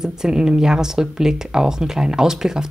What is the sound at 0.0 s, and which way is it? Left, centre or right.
Speech, centre.